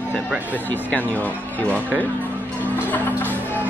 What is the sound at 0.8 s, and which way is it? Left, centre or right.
Speech, left.